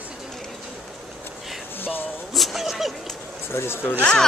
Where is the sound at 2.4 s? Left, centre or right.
Centre.